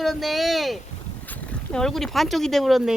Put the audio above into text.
돼버렸네. 내 얼굴이 반쪽이 돼버렸네.